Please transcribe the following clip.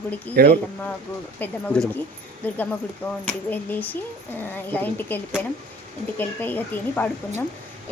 గుడికి, ఎల్లమ్మ పెద్దమ్మ గుడికి, దుర్గమ్మ గుడికి ఓన్లీ వెళ్ళేసి ఇక ఇంటికి వెళ్ళిపోయినాం. ఇంటికి వెళ్ళిపోయి ఇక తిని పడుకున్నాం.